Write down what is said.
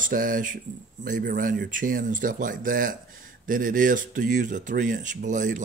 Mustache, maybe around your chin and stuff like that, than it is to use a 3-inch blade.